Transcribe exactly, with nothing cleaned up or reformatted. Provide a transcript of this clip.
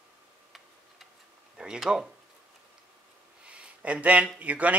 There you go. And then you're gonna